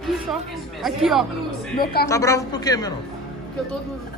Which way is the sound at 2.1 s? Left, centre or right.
Centre.